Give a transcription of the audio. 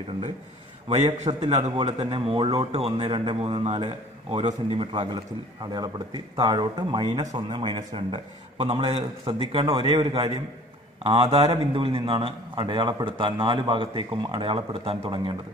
Y അക്ഷത്തിൽ അതുപോലെ തന്നെ മുകളിലോട്ട് 1 2 3 4 ഓരോ സെന്റിമീറ്റർ അകലത്തിൽ അടയാളപ്പെടുത്തി, താഴോട്ട് -1 -2. അപ്പോൾ നമ്മൾ ശ്രദ്ധിക്കേണ്ട ഒരേ ഒരു കാര്യം, ആധാര ബിന്ദുവിൽ നിന്നാണ് അടയാളപ്പെടുത്താൻ, നാല് ഭാഗത്തേക്കും അടയാളപ്പെടുത്താൻ തുടങ്ങേണ്ടത്.